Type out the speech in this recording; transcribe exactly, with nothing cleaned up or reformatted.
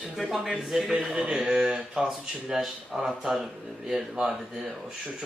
Köypan Bey'in İzzet Bey dedi, e, Tansu Çiller anahtar yer var dedi. O şu şu.